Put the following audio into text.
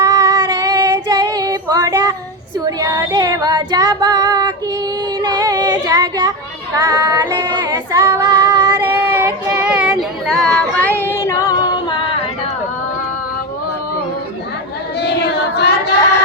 રે જઈ પડ્યા, સૂર્યદેવ ઝબકીને જાગ્યા. કાલે સવારે કે નીલભાઈનો માડવો. દેવ.